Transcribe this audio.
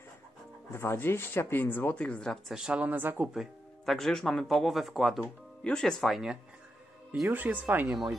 25 zł w zdrapce Szalone Zakupy. Także już mamy połowę wkładu. Już jest fajnie. Już jest fajnie, moi